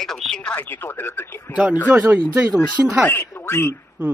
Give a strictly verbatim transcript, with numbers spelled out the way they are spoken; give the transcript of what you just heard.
一种心态去做这个事情。知道，你就是说以这一种心态，努力。嗯。嗯。